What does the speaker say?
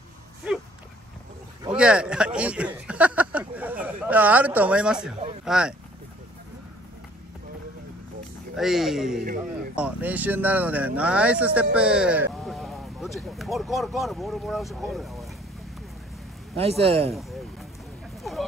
オッケー。いい。あると思いますよ。はい。はい。練習になるので、ナイスステップ。どっち？ゴールゴールゴール、ボールもらうし、ゴール。ナイス。